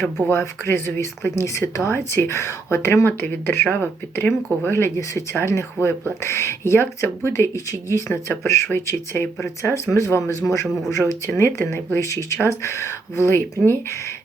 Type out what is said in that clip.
Перебуває в кризовій складній ситуації, отримати від держави підтримку у вигляді соціальних виплат. Як це буде і чи дійсно це пришвидшить цей процес, ми з вами зможемо вже оцінити найближчий час в липні.